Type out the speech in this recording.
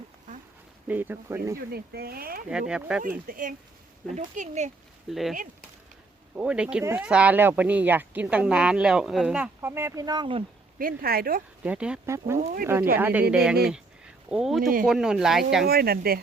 นี่ทุกคนนี่ อยู่นี่เต้ เดี๋ยวแป๊บนึง ตัวเองมาดูกิ่งนี่ เลย โอ้ยได้กินผักซาแล้วปะนี่อยากกินตั้งนานแล้วเออ นะพ่อแม่พี่น้องนุ่นมิ้นถ่ายดู เดี๋ยวแป๊บนึง โอ้ย เออนี่เอาแดงๆนี่โอ้ยทุกคนนนหลายจัง โอ้ยนั่นเด้